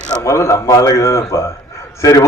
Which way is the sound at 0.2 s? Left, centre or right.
Left.